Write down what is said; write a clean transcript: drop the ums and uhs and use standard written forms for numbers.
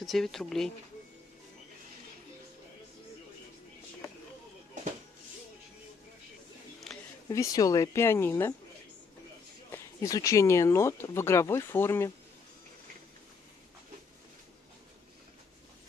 Рублей. Веселое пианино. Изучение нот в игровой форме.